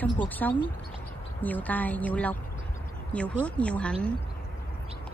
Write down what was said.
Trong cuộc sống, nhiều tài, nhiều lộc, nhiều phước, nhiều hạnh.